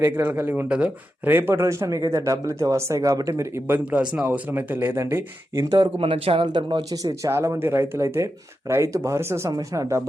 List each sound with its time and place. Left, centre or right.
0.0 s speech: right
3.7 s speech: right
5.8 s speech: right
6.9 s speech: right
7.3 s speech: right